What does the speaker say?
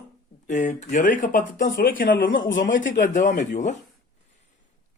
Yarayı kapattıktan sonra kenarlarından uzamaya tekrar devam ediyorlar.